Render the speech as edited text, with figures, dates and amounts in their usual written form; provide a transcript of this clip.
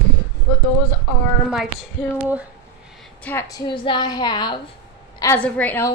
But those are my two tattoos that I have as of right now.